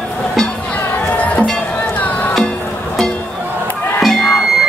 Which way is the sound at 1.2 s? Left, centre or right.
Left.